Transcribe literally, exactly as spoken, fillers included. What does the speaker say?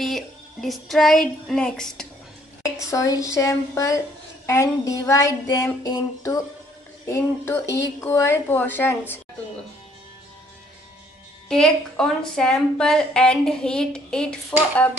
Be destroyed next. Take soil sample and divide them into, into equal portions. Take one sample and heat it for about.